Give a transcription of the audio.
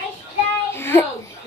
No.